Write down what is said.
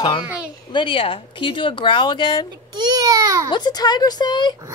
Lydia, can you do a growl again? Yeah. What's a tiger say?